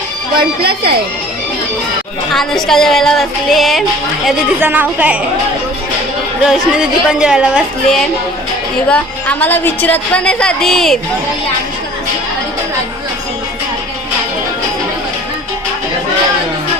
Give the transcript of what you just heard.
One plus आहे. अनुष्का जेवायला बसली आहे. या दीदीचं नाव काय? रोशनी दीदी पण जेवायला बसली आहे. ही बा, आम्हाला विचारत पण नाही साधी.